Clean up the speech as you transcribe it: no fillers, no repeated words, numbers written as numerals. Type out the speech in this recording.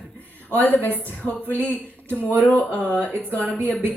All the best. Hopefully tomorrow it's gonna be a big.